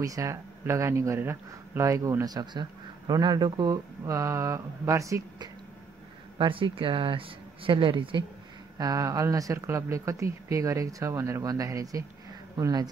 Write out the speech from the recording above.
पैसा लगानी गरेर लगेको हुनसक्छ। रोनाल्डोको वार्षिक सेलेरी चाहिँ अल नसर क्लबले कति पे गरेको छ भनेर भन्दाखेरि चाहिँ उनलाई।